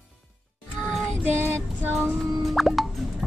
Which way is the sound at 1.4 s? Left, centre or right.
Right.